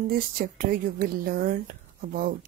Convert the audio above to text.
In this chapter you will learn about